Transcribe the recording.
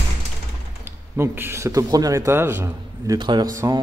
Donc c'est au premier étage, il est traversant.